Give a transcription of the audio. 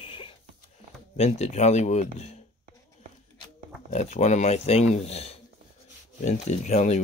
Vintage Hollywood. That's one of my things. Vintage Hollywood.